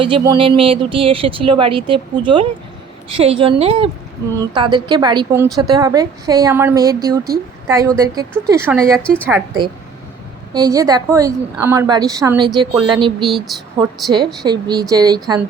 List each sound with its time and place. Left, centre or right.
0.0 s a woman's voice: centre
9.0 s speech: centre
10.5 s a woman's voice: centre
13.2 s speech: centre
14.4 s a woman's voice: centre